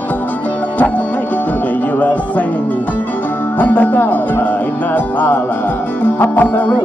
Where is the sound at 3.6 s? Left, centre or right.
Left.